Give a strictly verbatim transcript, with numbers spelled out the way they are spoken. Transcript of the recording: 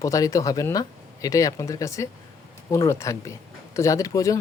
প্রতারিত হবেন না, এটাই আপনাদের কাছে অনুরোধ থাকবে। তো যাদের প্রয়োজন।